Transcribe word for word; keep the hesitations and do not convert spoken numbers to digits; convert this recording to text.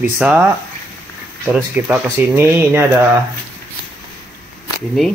Bisa. Terus kita ke sini, ini ada ini.